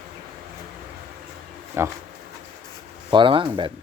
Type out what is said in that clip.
เอา พอแล้วมั้งแบต